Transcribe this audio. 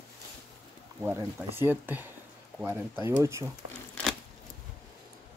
47, 48.